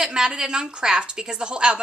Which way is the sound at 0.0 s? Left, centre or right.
Centre.